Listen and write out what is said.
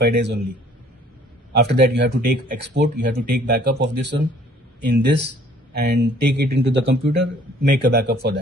Days only. After that, you have to take export, you have to take backup of this one in this and take it into the computer, make a backup for that.